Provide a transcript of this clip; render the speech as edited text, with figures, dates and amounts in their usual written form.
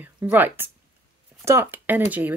Right, Dark Energy.